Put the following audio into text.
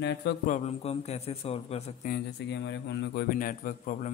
Network problem को हम कैसे सॉल्व कर सकते हैं। जैसे कि हमारे फ़ोन में कोई भी नेटवर्क प्रॉब्लम।